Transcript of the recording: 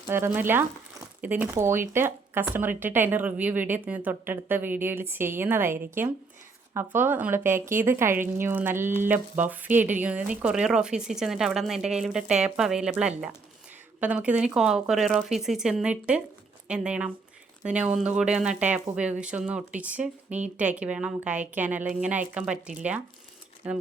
വേറൊന്നുമില്ല, ഇതിനി പോയിട്ട് കസ്റ്റമർ ഇട്ടിട്ട് അതിന്റെ റിവ്യൂ വീഡിയോ തൊട്ടടുത്ത വീഡിയോയിൽ ചെയ്യുന്നതായിരിക്കും. അപ്പോൾ നമ്മൾ പാക്ക് ചെയ്ത് കഴിഞ്ഞു. നല്ല ബഫി ആയിട്ടിരിക്കുന്നു. ഇനി കൊറിയർ ഓഫീസിൽ ചെന്നിട്ട് അവിടെ നിന്ന് എന്റെ കയ്യിൽ ഇവിടെ ടേപ്പ് അവൈലബിൾ അല്ല. അപ്പോൾ നമുക്കിതിന് കൊറിയർ ഓഫീസിൽ ചെന്നിട്ട് എന്ത് ചെയ്യണം, ഇതിനെ ഒന്നുകൂടെ ഒന്ന് ടാപ്പ് ഉപയോഗിച്ച് ഒന്ന് ഒട്ടിച്ച് നീറ്റാക്കി വേണം നമുക്ക് അയക്കാനല്ല, ഇങ്ങനെ അയക്കാൻ പറ്റില്ല.